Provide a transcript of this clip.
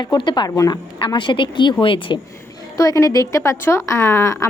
করতে পারবো না আমার সাথে কি হয়েছে। তো এখানে দেখতে পাচ্ছ।